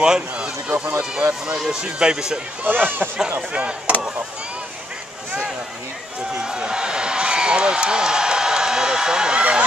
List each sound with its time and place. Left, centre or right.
0.0 s speech: centre
0.7 s speech: right
1.7 s speech: centre
2.6 s speech: right
3.5 s speech: right
6.3 s a sound: centre